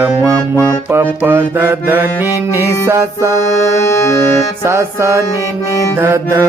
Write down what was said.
म म प प ध ध नि नि सा सा सा सा नि नि ध ध।